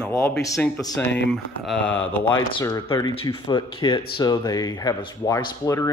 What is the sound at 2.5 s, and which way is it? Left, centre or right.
Speech, centre.